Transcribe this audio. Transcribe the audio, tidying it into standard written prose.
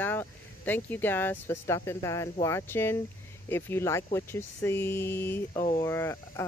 Out. Thank you guys for stopping by and watching. If you like what you see or